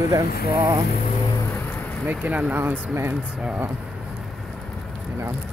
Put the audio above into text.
Them for making announcements or, you know.